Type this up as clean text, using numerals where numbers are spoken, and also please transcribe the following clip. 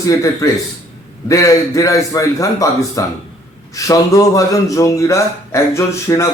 Associated Press, Dera Ismail Khan, Pakistan. সন্দেহভাজন জঙ্গিরা একজন সেনা।